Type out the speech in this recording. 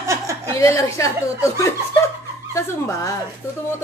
Pila lang siya tutulog. Sa Zumba. Tutumu.